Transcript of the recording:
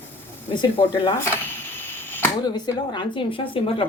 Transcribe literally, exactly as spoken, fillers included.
Whistle போட்டுடலாம். ஒரு விசிலும் ஒரு அஞ்சு நிமிஷம் சிம்மரில்.